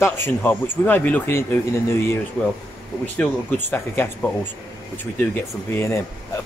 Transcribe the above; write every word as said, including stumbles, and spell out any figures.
Induction hob, which we may be looking into in the new year as well, but we've still got a good stack of gas bottles, which we do get from B and M at a